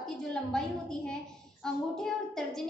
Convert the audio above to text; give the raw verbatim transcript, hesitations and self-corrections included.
की जो लंबाई होती है अंगूठे और तर्जनी।